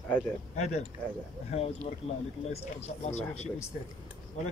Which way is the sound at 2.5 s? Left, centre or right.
Left.